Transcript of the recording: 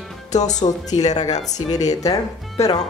Molto sottile ragazzi, vedete? Però